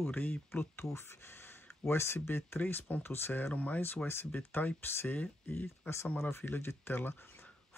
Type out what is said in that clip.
Blu-ray, Bluetooth, USB 3.0 mais USB Type-C e essa maravilha de tela.